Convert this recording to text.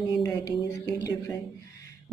In writing skill.